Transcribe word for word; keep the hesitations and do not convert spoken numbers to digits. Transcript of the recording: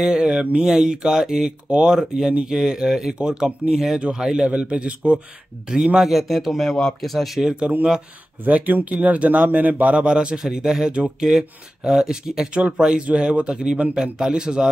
मी आई का एक और यानी कि एक और कंपनी है जो हाई लेवल पे, जिसको ड्रीमा कहते हैं, तो मैं वो आपके साथ शेयर करूंगा। वैक्यूम क्लीनर जनाब मैंने बारह बारह से ख़रीदा है, जो कि इसकी एक्चुअल प्राइस जो है वो तकरीबन पैंतालीस हज़ार।